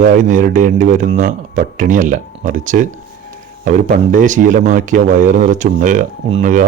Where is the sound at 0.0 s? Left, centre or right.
Right.